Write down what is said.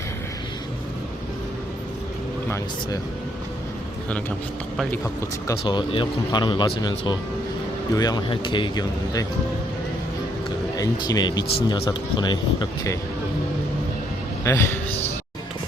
망했어요. 저는 그냥 후딱 빨리 받고 집 가서 에어컨 바람을 맞으면서 요양을 할 계획이었는데 그 N팀의 미친 여자 덕분에 이렇게 에휴.